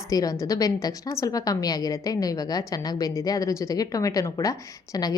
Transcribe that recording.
ಇರುವಂಥದ್ದು ಬೆಂದ ತಕ್ಷಣ ಸ್ವಲ್ಪ ಕಮ್ಮಿ ಆಗಿರುತ್ತೆ. ಇನ್ನು ಇವಾಗ ಚೆನ್ನಾಗಿ ಬೆಂದಿದೆ. ಅದ್ರ ಜೊತೆಗೆ ಟೊಮೆಟೊನು ಕೂಡ ಚೆನ್ನಾಗಿ.